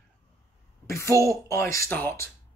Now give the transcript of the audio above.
Before I start